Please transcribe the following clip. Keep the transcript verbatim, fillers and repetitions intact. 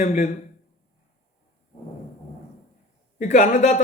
ఏం లేదు. ఇక అన్నదాత.